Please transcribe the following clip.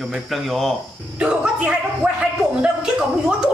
Yuav Maiv Plees yom. Tus koj txiv hais rau kuv hais ruam mus ntawd kuv thiaj kom mus yuav ruam.